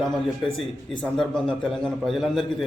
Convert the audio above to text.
చెప్పేసి ఈ సందర్భంగా తెలంగాణ ప్రజలందరికీ.